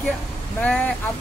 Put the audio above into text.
मैं आप।